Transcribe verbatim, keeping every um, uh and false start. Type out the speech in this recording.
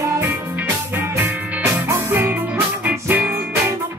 I blame it on the Tuesday, my.